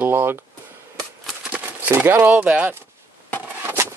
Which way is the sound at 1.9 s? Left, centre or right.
Right.